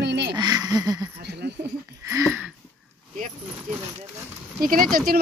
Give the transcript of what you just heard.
Ikene chachin.